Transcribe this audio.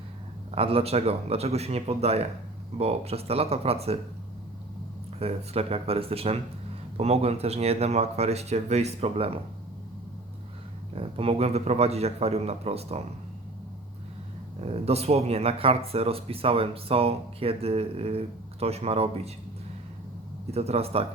A dlaczego? Dlaczego się nie poddaję? Bo przez te lata pracy w sklepie akwarystycznym pomogłem też niejednemu akwaryście wyjść z problemu. Pomogłem wyprowadzić akwarium na prostą. Dosłownie na kartce rozpisałem co, kiedy ktoś ma robić. I to teraz tak.